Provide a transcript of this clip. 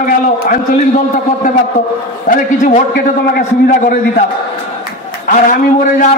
গেল? আঞ্চলিক দল তো করতে পারতো, তাহলে কিছু ভোট কেটে তোমাকে সুবিধা করে দিতাম। আর আমি মরে যাওয়ার